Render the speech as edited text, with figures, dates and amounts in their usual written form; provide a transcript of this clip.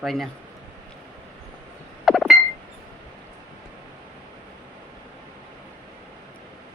পাই না।